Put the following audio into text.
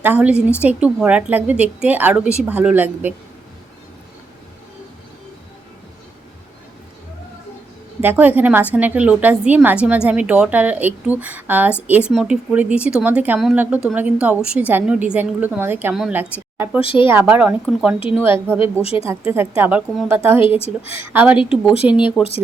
তাহলে জিনিসটা একটু ভরাট লাগবে, দেখতে আরও বেশি ভালো লাগবে। দেখো এখানে মাঝখানে একটা লোটাস দিয়ে মাঝে মাঝে আমি ডট আর একটু এস মোটিভ করে দিয়েছি। তোমাদের কেমন লাগলো তোমরা কিন্তু অবশ্যই জানিও ডিজাইনগুলো তোমাদের কেমন লাগছে। তারপর সেই আবার অনেকক্ষণ কন্টিনিউ একভাবে বসে থাকতে থাকতে আবার কোমর ব্যথা হয়ে গেছিলো, আবার একটু বসে নিয়ে করছিলাম।